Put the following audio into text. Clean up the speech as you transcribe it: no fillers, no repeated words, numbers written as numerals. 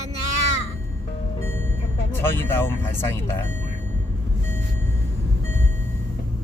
않아요. 서희다운 발상이다.